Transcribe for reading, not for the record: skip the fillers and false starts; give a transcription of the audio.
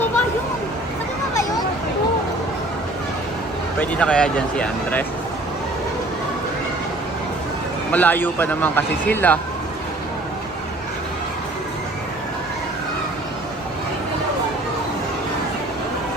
Ba yun? Sabi mo ba yun? Pwede na kaya dyan si Andres? Malayo pa naman kasi sila.